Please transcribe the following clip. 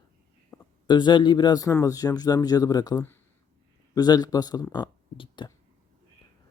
Özelliği birazdan basacağım. Şuradan bir cadı bırakalım. Özellik basalım. Aa, gitti.